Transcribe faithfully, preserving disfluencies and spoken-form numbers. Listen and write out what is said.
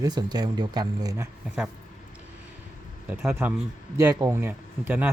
หรือสนใจองค์เดียวกันเลยนะนะครับ แต่ถ้าทำแยกองค์เนี่ยมันจะน่า